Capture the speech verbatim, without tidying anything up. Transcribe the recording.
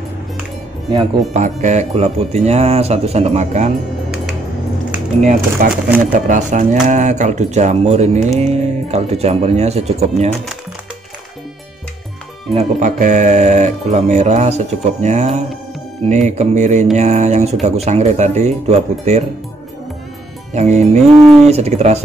Ini aku pakai gula putihnya satu sendok makan. Ini aku pakai penyedap rasanya kaldu jamur, ini kaldu jamurnya secukupnya. Ini aku pakai gula merah secukupnya. Ini kemirinya yang sudah kusangrai tadi dua butir. Yang ini sedikit terasi.